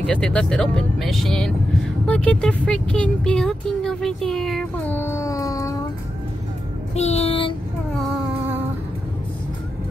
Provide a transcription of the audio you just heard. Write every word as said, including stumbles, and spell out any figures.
I guess they left it open. Mission. Look at the freaking building over there. Oh, man. Oh.